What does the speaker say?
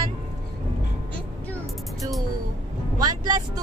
Is 2. 2. 1 plus 2.